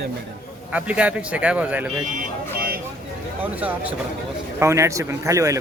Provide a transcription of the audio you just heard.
आपली काय अपेक्षा आहे? काय भाव जायला पाहिजे? 775 पर्यंत. 775 पण खाली व्हायला.